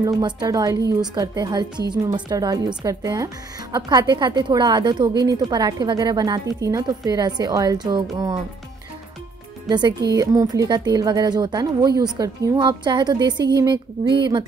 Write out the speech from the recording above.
लोग mustard oil ही use करते हैं, हर चीज़ में mustard oil use करते हैं। अब खाते खाते थोड़ा आदत हो गई, नहीं तो पराठे वगैरह बनाती थी ना तो फिर ऐसे ऑयल जो जैसे कि मूंगफली का तेल वगैरह जो होता है ना वो यूज़ करती हूँ। आप चाहे तो देसी घी में भी।